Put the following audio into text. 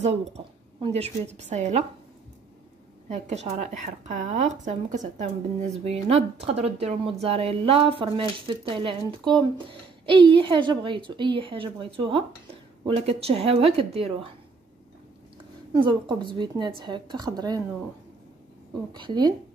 زوقوا وندير شوية بصيله هكا شرائح رقاق زعما كتعطيهم بنه زوينة. تقدروا ديروا موتزاريلا، fromage feta الا عندكم، اي حاجة بغيتو، اي حاجة بغيتوها ولا كتشهاوها كديروها. نزوقوا بزويتنات هكا خضرين وكحلين.